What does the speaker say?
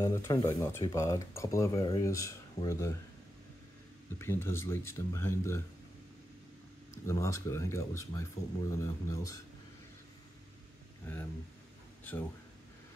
And it turned out not too bad. A couple of areas where the paint has leached in behind the mask, but I think that was my fault more than anything else. So.